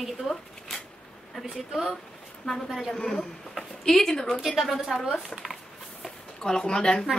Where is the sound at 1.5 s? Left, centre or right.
Centre.